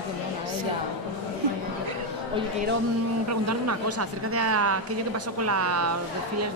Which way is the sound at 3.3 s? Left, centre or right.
Right.